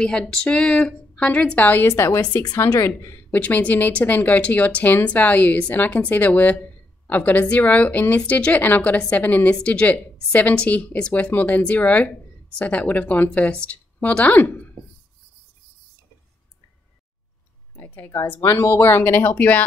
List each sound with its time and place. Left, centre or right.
0.0 s a woman's voice: centre; by 2.0 s left
2.3 s speech: left
3.3 s a woman's voice: centre
17.7 s a sound: left
18.6 s speech: left